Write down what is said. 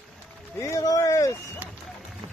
Ήρωες!